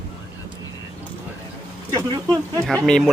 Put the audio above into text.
ครับมีมู